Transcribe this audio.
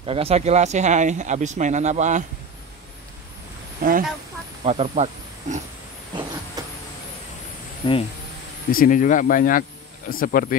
Kakak Sakila say hi. Habis mainan apa? Waterpark. Nih, di sini juga banyak seperti